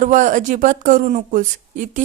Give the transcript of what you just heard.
पर्वा अजिबात करू नकोस.